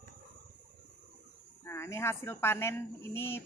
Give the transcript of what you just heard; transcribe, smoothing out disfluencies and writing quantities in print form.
Nah, ini hasil panen, ini.